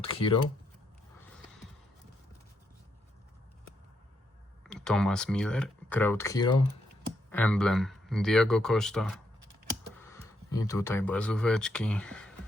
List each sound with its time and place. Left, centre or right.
0.0 s speech: centre
4.6 s speech: centre